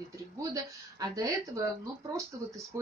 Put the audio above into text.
3 года, а до этого, ну, просто вот использовали.